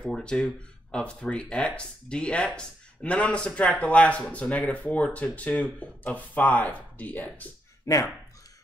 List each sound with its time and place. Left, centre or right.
0.2 s speech: centre
7.8 s speech: left